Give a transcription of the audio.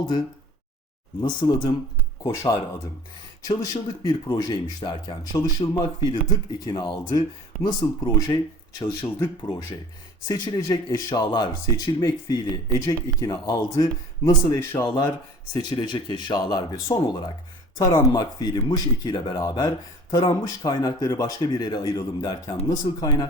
Aldı. Nasıl adım? Koşar adım. Çalışıldık bir projeymiş derken çalışılmak fiili dık ekini aldı. Nasıl proje? Çalışıldık proje. Seçilecek eşyalar, seçilmek fiili ecek ekini aldı. Nasıl eşyalar? Seçilecek eşyalar ve son olarak taranmak fiili mış ekiyle beraber taranmış kaynakları başka bir yere ayıralım derken nasıl kaynak?